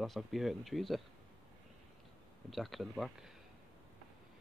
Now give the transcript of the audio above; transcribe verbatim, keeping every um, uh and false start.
That's not going to be hurting the trees. A jacket at the back.